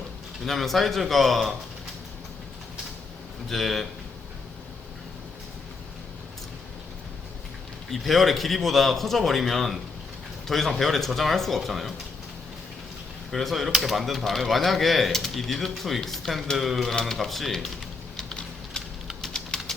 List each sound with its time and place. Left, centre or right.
0.4 s speech: centre
3.5 s speech: centre
7.9 s speech: centre
13.3 s speech: centre
18.2 s a sound: centre